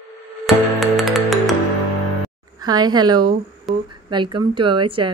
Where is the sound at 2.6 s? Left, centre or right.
Centre.